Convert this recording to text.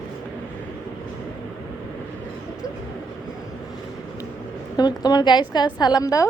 তুমি তোমার গাইসকে সালাম দাও।